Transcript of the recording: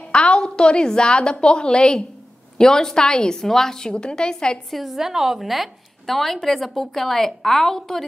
Autorizada por lei. E onde está isso? No artigo 37, inciso 19, né? Então, a empresa pública ela é autorizada.